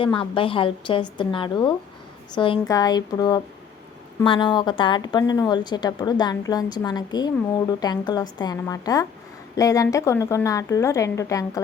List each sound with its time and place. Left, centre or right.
0.0 s a woman's voice: left